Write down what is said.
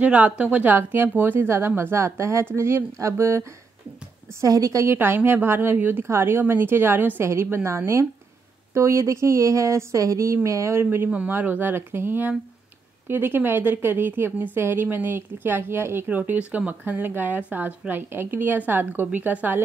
जो रातों को जागती हैं बहुत ही ज़्यादा मज़ा आता है। चलो जी, अब सहरी का ये टाइम है, बाहर मैं व्यू दिखा रही हूँ, मैं नीचे जा रही हूँ सहरी बनाने। तो ये देखिए, ये है सहरी, मैं और मेरी मम्मा रोज़ा रख रही हैं। तो ये देखिए, मैं इधर कर रही थी अपनी सहरी। मैंने क्या किया, एक रोटी उसका मक्खन लगाया, साथ फ्राई एग लिया, साथ गोभी का सालन।